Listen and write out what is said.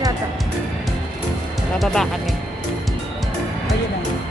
Bababa kami. Ayun na.